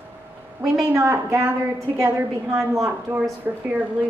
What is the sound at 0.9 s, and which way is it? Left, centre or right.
A woman's voice, right.